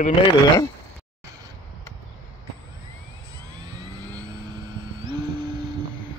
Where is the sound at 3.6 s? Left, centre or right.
Centre.